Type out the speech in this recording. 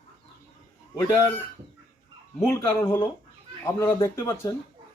ওইটার মূল কারণ হলো, আপনারা দেখতে পাচ্ছেন।